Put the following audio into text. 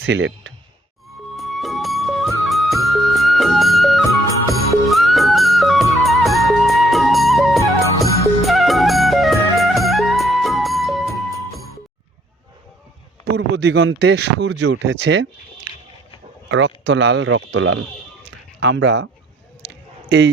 সিলেট। পূর্ব দিগন্তে সূর্য উঠেছে, রক্তলাল রক্তলাল। আমরা এই